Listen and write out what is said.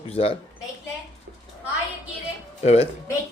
Güzel. Bekle. Hayır, geri. Evet. Bekle.